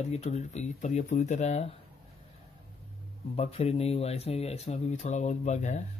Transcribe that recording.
पर ये पूरी तरह बग फ्री नहीं हुआ, इसमें अभी भी थोड़ा बहुत बग है।